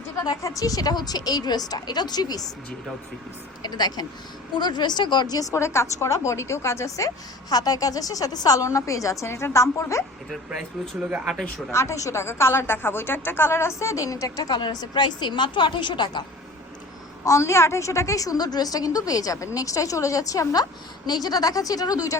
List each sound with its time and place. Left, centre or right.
0.2 s a woman's voice: left
3.6 s a woman's voice: left
11.7 s a woman's voice: left
17.2 s a woman's voice: left